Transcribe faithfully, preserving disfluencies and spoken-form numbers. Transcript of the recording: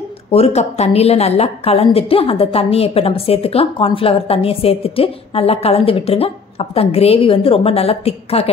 ஒரு கப் தண்ணியில் நல்லா கலந்துட்டு அந்த தண்ணியை இப்போ நம்ம சேர்த்துக்கலாம். கார்ன்ஃப்ளவர் தண்ணியை சேர்த்துட்டு நல்லா கலந்து விட்டுருங்க. அப்போ தான் கிரேவி வந்து ரொம்ப நல்லா திக்காக.